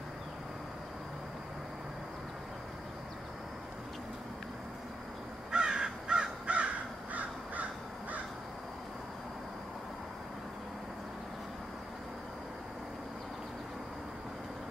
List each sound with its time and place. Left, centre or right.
5.5 s crow: centre; by 7.6 s right